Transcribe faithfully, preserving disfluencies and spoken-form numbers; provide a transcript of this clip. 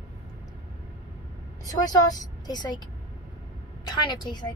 The soy sauce tastes like, kind of tastes like.